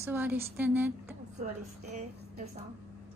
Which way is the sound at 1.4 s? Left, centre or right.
Right.